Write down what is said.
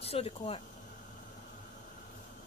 ちそうで怖い。